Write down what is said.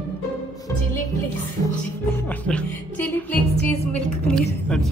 Chilli flakes, chilli flakes cheese milk paneer.